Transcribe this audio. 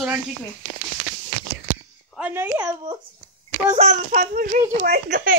Don't kick me. I know you have balls. Balls, I have a 5, 4, 3, 2, 1, go.